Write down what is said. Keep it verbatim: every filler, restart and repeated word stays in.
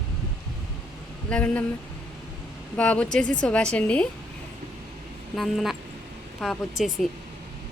ఇలాగండమ్మ. బాబు వచ్చేసి సుభాష్ అండి, నందన పాప వచ్చేసి.